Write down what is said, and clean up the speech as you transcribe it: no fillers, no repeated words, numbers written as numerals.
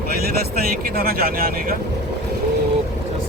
पहले रास्ता एक ही था ना जाने आने का? वो।